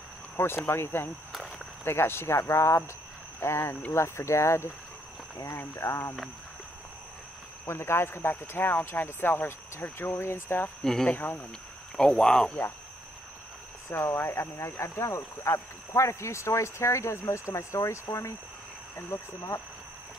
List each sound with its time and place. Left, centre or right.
0.4 s speech: left
1.3 s walk: centre
1.9 s speech: left
7.6 s speech: left
10.8 s speech: centre
13.8 s speech: left